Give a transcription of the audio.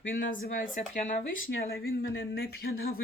Він називається "П'яна вишня", але він в мене не п'яна.